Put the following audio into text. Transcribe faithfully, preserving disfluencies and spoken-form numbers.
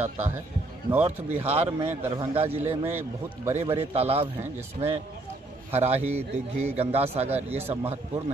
जाता है। नॉर्थ बिहार में दरभंगा जिले में बहुत बड़े बड़े तालाब हैं, जिसमें हराही, दिघी, गंगा सागर ये सब महत्वपूर्ण।